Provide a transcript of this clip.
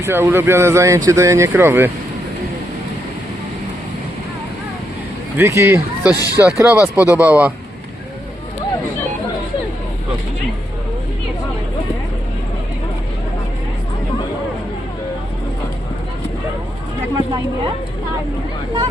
Ulubione zajęcie dojenie krowy. Wiki, coś się krowa spodobała. Jak masz na imię?